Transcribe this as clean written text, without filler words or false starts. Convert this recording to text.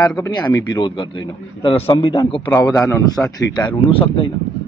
टायरको पनि हामी विरोध गर्दैनौँ, तर संविधानको प्रावधान अनुसार थ्री टायर हुनु सक्दैन।